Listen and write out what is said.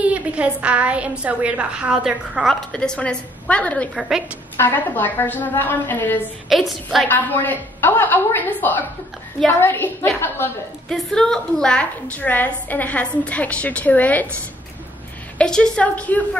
Because I am so weird about how they're cropped, but this one is quite literally perfect. I got the black version of that one, and it is, it's like, I've worn it. Oh, I wore it in this vlog. Yeah. Already. Yeah. Like, I love it. This little black dress, and it has some texture to it. It's just so cute for